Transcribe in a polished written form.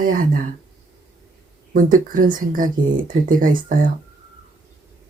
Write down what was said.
하나 문득 그런 생각이 들 때가 있어요.